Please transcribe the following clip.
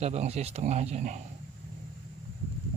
Bang sih setengah aja nih.